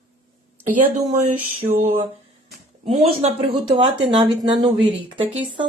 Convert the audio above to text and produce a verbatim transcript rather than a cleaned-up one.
Я думаю, що можна приготувати навіть на Новий рік такий салат.